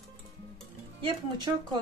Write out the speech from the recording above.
Yapımı çok kolay.